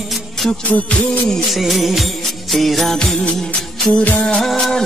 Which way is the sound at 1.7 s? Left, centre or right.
Centre.